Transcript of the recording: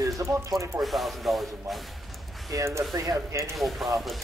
Is about $24,000 a month, and that they have annual profits.